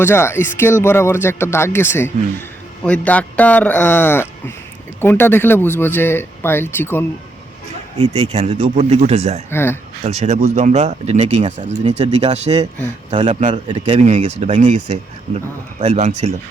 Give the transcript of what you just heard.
সোজা স্কেল বরাবর যে একটা দাগ গেছে, ওই দাগটার কোনটা দেখলে বুঝবো যে পাইল চিকন? এই তো এইখানে যদি উপর দিকে উঠে যায়, তাহলে সেটা বুঝবো আমরা এটা নেকিং আছে। আর যদি নিচের দিকে আসে, তাহলে আপনার এটা ক্যাবিং হয়ে গেছে, এটা ভেঙে গেছে, পাইল ভাঙছিল।